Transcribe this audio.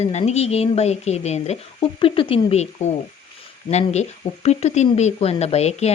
ನನಗೀಗ ಏನು ಬಯಕೆ ಇದೆ ಅಂದರೆ ಉಪ್ಪಿಟ್ಟು ತಿನ್ನಬೇಕು, ನನಗೆ ಉಪ್ಪಿಟ್ಟು ತಿನ್ನಬೇಕು ಅನ್ನೋ ಬಯಕೆ.